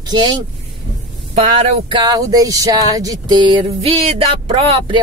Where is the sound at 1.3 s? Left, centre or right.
Right.